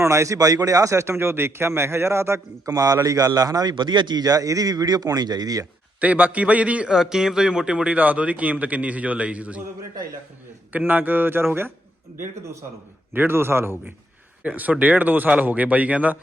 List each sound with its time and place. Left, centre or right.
0.0 s speech: right
0.3 s a man's voice: right
2.6 s a man's voice: right
6.0 s speech: right
6.9 s speech: centre
10.7 s a man's voice: right
14.4 s speech: right